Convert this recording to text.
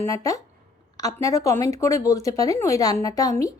রান্নাটা আপনারা কমেন্ট করে বলতে পারেন ওই রান্নাটা আমি।